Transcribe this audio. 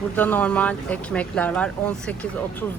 Burada normal ekmekler var. 18-30.